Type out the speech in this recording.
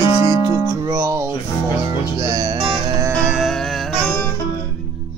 Easy to crawl for that.